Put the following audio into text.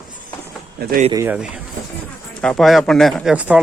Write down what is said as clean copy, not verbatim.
જઈ રહ્યા છે. આ ભાઈ આપણને એક સ્થળ.